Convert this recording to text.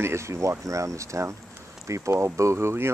Be walking around this town. People all boo-hoo. You know.